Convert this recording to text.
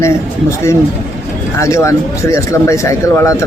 અને મુસ્લિમ આગેવાન શ્રી અસલમભાઈ સાયકલવાળા.